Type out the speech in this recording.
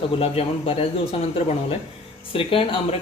गुलाबजामुन बऱ्याच दिवसानंतर बनवलं आहे. श्रीखंड.